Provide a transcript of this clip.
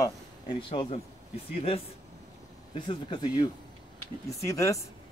And he shows him, you see this? This is because of you. You see this?